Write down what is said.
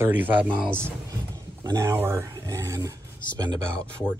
35 miles an hour and spend about 14.